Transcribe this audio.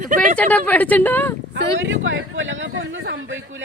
പേടിച്ചണ്ട പേടിച്ചണ്ട. ഒരു കുഴപ്പമില്ല, നിങ്ങൾക്കൊന്നും സംഭവിക്കൂല.